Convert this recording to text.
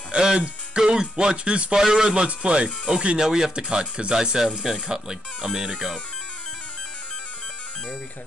And go watch his Fire Red Let's Play. Okay, now we have to cut, because I said I was going to cut like a minute ago. Where are we cutting?